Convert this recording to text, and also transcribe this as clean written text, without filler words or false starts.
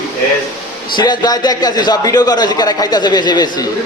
সিরাজ ভাই দেখতেছি সব ভিডিও করে কেরা খাইতেছে বেশি বেশি।